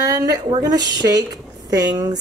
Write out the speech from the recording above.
And we're gonna shake things.